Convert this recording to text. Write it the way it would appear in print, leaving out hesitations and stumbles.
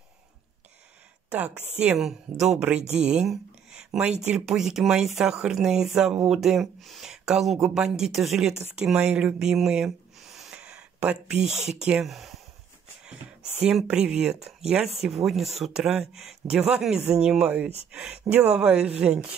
Так, всем добрый день. Мои телепузики, мои сахарные заводы. Калуга, бандиты, жилетовские мои любимые подписчики. Всем привет. Я сегодня с утра делами занимаюсь. Деловая женщина.